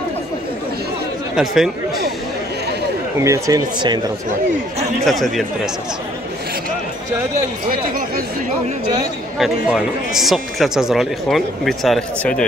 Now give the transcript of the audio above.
2290 درهم تبارك الله. ثلاثة ديال الدراسات. هاد الاخوان السوق 3 زرو الاخوان بتاريخ 29.